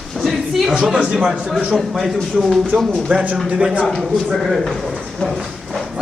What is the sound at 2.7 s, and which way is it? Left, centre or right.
Speech, right.